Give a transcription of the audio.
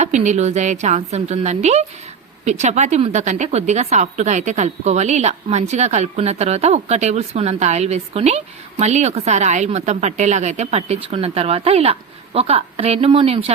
పిండి లూజ్ అయ్యే ఛాన్స్ ఉంటుందండి. చపాతీ ముద్ద కంటే కొద్దిగా సాఫ్ట్గా అయితే కలుపుకోవాలి. ఇలా మంచిగా కలుపుకున్న తర్వాత 1 టేబుల్ స్పూన్ అంత ఆయిల్ వేసుకుని మళ్ళీ ఒకసారి ఆయిల్ మొత్తం పట్టేలాగా అయితే పట్టించుకున్న తర్వాత ఇలా ఒక 2-3 నిమిషాలు.